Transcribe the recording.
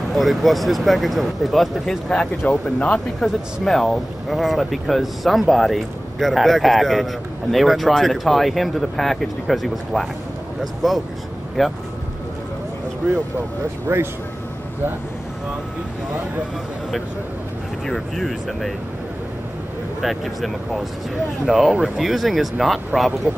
Oh, they bust his package open. They busted his package open, not because it smelled, but because somebody got a had a package, and they were trying to tie him to the package because he was black. That's bogus. Yep. That's real bogus. That's racial. Exactly. But if you refuse, then that gives them a cause to search. No, refusing is not probable.